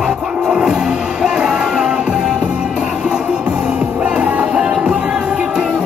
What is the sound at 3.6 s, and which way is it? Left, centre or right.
Music, right.